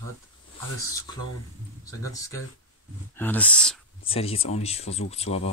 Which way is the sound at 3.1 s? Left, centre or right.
Centre.